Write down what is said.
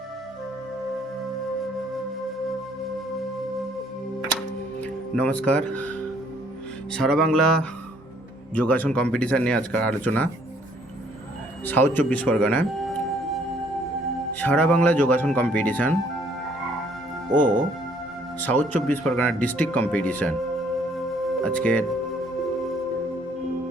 নমস্কার। সারা বাংলা যোগাসন কম্পিটিশান নিয়ে আজকের আলোচনা। সাউথ 24 পরগনা সারা বাংলা যোগাসন কম্পিটিশান ও south 24 Pargana district competition আজকের।